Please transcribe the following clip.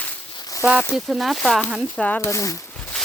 ปลาปริศนาปลาหันษาเหรอนี่